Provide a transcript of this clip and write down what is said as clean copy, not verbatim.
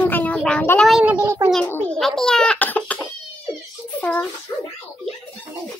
Ano, brown. Dalawa yung nabili ko niyan eh. Hi, Tia! So,